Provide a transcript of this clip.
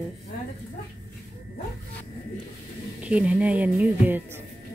كاين هنايا ال nougat.